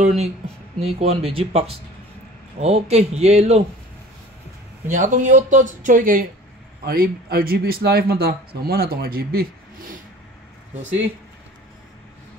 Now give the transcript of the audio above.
Ni kuan ba Gpax. Okay, yellow. Nya atong i-auto choy kay RGB is life man ta. So mo na tong RGB. So see.